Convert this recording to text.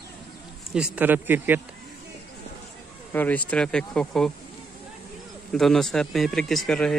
इस तरफ क्रिकेट और इस तरफ है खो खो, दोनों साथ में ही प्रैक्टिस कर रहे हैं।